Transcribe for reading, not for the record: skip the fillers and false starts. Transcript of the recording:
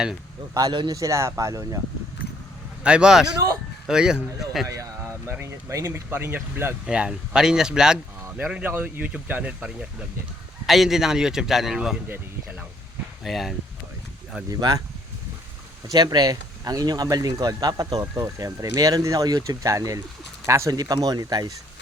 Follow nyo sila, follow nyo. Ay, boss. Yun oh! Oh, yun. Hello, hi, my name is Pariñas Vlog. Ayan. Pariñas Vlog. Meron din ako YouTube channel, Pariñas Vlog din. Ayun din ang YouTube channel mo. Yun din, isa lang. Ayan. Okay. O, di ba? At syempre, ang inyong abal lingkod, Papa Toto. Syempre, meron din ako YouTube channel. Kaso hindi pa monetize.